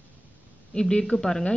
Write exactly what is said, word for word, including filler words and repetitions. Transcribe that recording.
இப்படி இருக்குது பாருங்கள்.